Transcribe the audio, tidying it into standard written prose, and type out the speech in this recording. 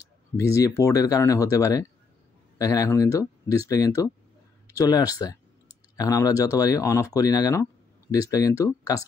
VGA পোর্টের কারণে হতে পারে। দেখেন এখন কিন্তু ডিসপ্লে কিন্তু চলে আসছে। এখন আমরা যতবারই অন অফ করি না কেন ডিসপ্লে কিন্তু কাজ।